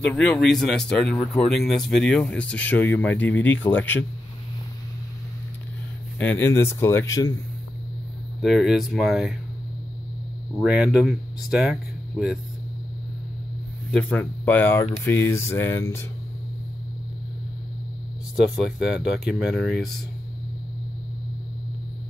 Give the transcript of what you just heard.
The real reason I started recording this video is to show you my DVD collection. And in this collection, there is my random stack with different biographies and stuff like that, documentaries.